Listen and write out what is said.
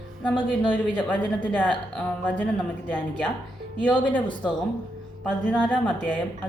നമുക്ക് ഇന്നൊരു വചനം നമുക്ക് ധ്യാനിക്കാം. യോബിന്റെ പുസ്തകം 14-ാം അധ്യായം.